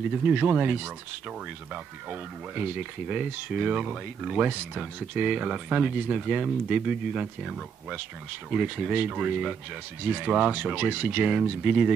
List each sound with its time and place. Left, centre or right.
0.1 s speech: right
2.0 s speech: right; by 4.4 s centre
4.4 s speech: right